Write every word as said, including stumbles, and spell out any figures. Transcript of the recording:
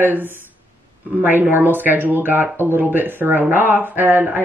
As my normal schedule got a little bit thrown off, and I